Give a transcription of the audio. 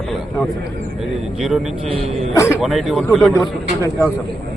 అవును సార్. ఇది 0 నుంచి 181. 221, 220, అవును సార్.